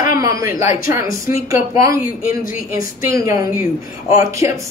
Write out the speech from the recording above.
Mama like trying to sneak up on you energy and sting on you, or kept.